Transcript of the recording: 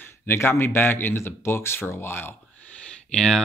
And it got me back into the books for a while. And